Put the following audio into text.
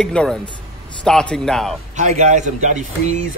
Ignorance, starting now. Hi guys, I'm Daddy Freeze.